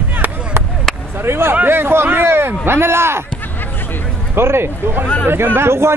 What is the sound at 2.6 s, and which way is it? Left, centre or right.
Speech, right.